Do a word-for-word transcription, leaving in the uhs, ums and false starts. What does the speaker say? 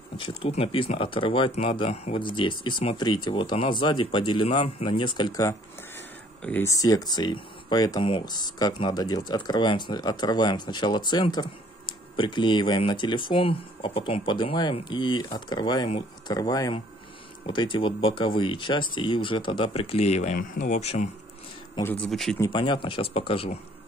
Значит, тут написано, отрывать надо вот здесь. И смотрите, вот она сзади поделена на несколько секций. Поэтому как надо делать? Открываем, отрываем сначала центр, приклеиваем на телефон, а потом поднимаем и открываем, отрываем вот эти вот боковые части и уже тогда приклеиваем. Ну, в общем, может звучит непонятно, сейчас покажу.